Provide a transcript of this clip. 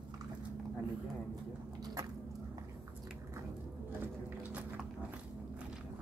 Ăn đi chứ, ăn đi trước. Ăn đi trước.